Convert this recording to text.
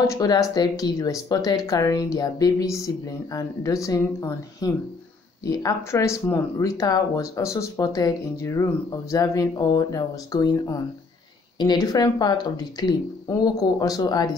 Much older stepkids were spotted carrying their baby sibling and doting on him. The actress' mom, Rita, was also spotted in the room observing all that was going on. In a different part of the clip, Nwoko also had.